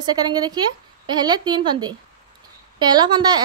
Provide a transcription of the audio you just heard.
कैसे करेंगे देखिए, पहले 3 फंदे, पहला फंदा।